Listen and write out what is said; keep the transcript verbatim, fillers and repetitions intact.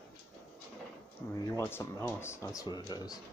I mean, you want something else. That's what it is.